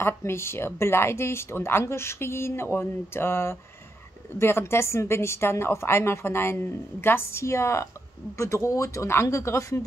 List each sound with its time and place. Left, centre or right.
0.0 s a woman's voice: left